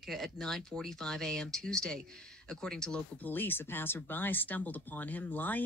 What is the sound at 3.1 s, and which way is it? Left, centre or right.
Speech, left.